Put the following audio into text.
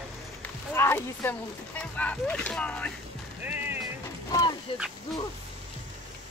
Ai, isso é muito pesado. Ai, Jesus!